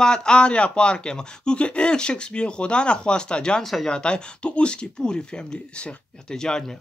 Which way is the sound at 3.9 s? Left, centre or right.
Centre.